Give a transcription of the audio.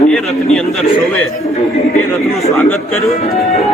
એ રથની અંદર સૌએ એ રથનું સ્વાગત કર્યું.